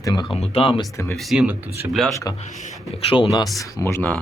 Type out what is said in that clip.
Тими хомутами, з тими всіми, тут ще бляшка. Якщо у нас можна.